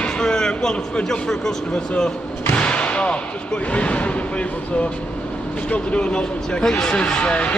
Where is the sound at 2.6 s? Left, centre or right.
Left.